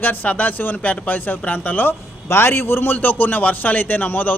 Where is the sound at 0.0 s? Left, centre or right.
Left.